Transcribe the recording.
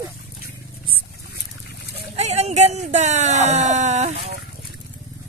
Ay, ang ganda!